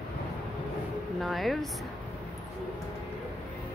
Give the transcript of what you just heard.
Knives.